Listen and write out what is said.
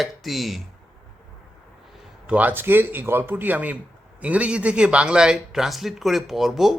ব্যক্তি। তো আজকের এই গল্পটি আমি ইংরেজি থেকে বাংলায় ট্রান্সলেট করে পড়ব।